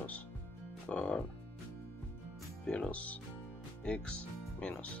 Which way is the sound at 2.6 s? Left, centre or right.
Left.